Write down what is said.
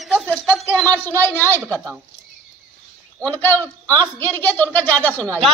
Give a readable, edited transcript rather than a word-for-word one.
तो के हमार सुनाई ना आए बताऊं, उनका आंस गिर गया तो उनका ज्यादा सुनाई।